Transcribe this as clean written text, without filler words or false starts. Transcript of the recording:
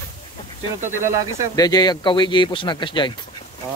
Sino to ti lalaki, sir? Dayjay agkawi jay ipusna, kasjay.